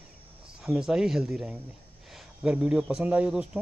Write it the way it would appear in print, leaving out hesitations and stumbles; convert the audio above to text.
हमेशा ही हेल्दी रहेंगे। अगर वीडियो पसंद आई हो दोस्तों।